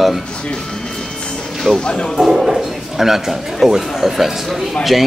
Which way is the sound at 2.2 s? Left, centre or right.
Centre.